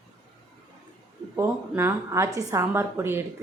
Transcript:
இப்போது நான் ஆச்சி சாம்பார் பொடி எடுத்து.